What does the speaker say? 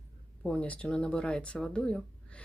Повністю не набирається водою.